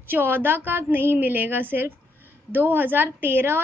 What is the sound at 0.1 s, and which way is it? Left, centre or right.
A woman's voice, right.